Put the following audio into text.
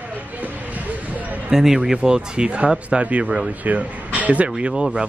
Any Revel teacups? That'd be really cute. Is it Revel?